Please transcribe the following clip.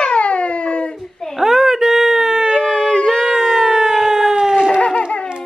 Ode! Yeah!